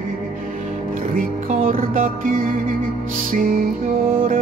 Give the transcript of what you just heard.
Ricordati, Signore.